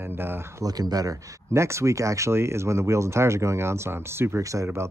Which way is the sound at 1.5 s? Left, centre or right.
Right.